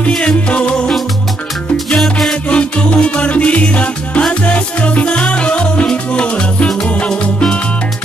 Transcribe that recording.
Ya que con tu partida has destrozado mi corazón.